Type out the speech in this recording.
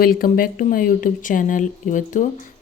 Welcome back to my YouTube channel. ಇವತ್ತು